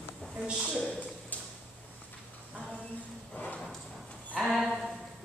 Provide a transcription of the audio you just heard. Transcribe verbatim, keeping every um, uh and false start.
And should. Um, And.